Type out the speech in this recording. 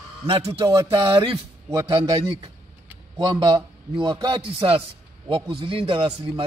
Na tutawataarifu Watanganyika kwamba ni wakati sasa wa kuzilinda rasilimali.